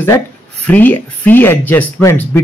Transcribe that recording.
That free fee adjustments.